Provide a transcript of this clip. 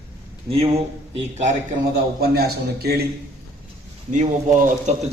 ನೀವು ಈ ಕಾರ್ಯಕ್ರಮದ ಉಪನ್ಯಾಸವನ್ನು ಕೇಳಿ ನೀವೊಬ್ಬ ಹತ್ತತ್ತು.